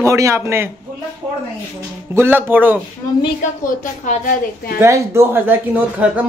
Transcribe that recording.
फोड़ी आपने? गुल्लक फोड़ देंगे। गुल्लक फोड़ो। मम्मी का खोता खाता देखते हैं। गाइस 2000 की नोट खत्म।